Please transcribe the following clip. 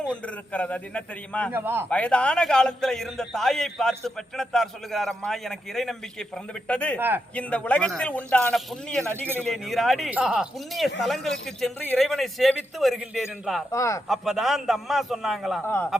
ஒன்று இருக்கிறது. அது என்ன தெரியுமா? வயதான காலத்துல இருந்த தாயை பார்த்து பட்டினத்தார் சொல்லுகிறார், அம்மா எனக்கு இறை நம்பிக்கை பிறந்து விட்டது. இந்த உலகத்தில் உண்டான புண்ணிய நதிகளிலே நீராடி புண்ணிய ஸ்தலங்களுக்கு சென்று இறைவனை சேவித்து வருகின்றேன் என்றார். அப்பதான் அந்த அம்மா சொன்னாங்களாம்.